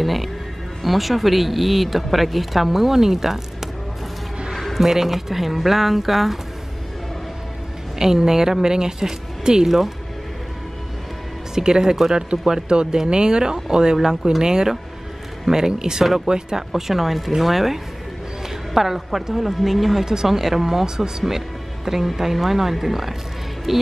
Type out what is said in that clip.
Tiene muchos brillitos por aquí, está muy bonita. Miren estas en blanca, en negra, miren este estilo. Si quieres decorar tu cuarto de negro o de blanco y negro, miren, y solo cuesta $8.99. Para los cuartos de los niños estos son hermosos, miren, $39.99. Y